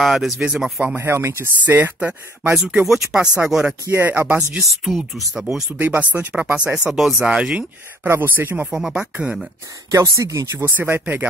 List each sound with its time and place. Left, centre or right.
0.0 s speech: centre
0.4 s speech: centre
0.9 s speech: right
1.6 s speech: right
2.5 s speech: centre
4.0 s speech: right
4.5 s speech: centre
5.7 s speech: right; by 7.6 s centre
8.1 s speech: right
8.6 s speech: centre
9.8 s speech: right
10.4 s speech: right
10.8 s speech: right